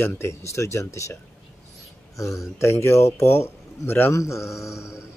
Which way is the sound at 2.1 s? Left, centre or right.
Left.